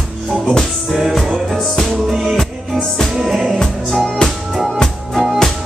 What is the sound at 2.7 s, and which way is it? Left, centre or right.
Music, centre.